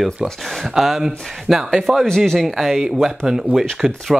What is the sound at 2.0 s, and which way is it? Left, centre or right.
Speech, centre.